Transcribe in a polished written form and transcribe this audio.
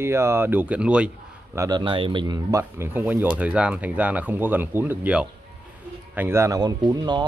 Điều kiện nuôi là đợt này mình bận, mình không có nhiều thời gian, thành ra là không có gần cún được nhiều. Thành ra là con cún nó.